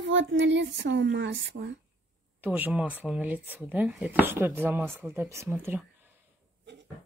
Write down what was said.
Вот на лицо масло. Тоже масло на лицо, да? Это что это за масло? Дай посмотрю.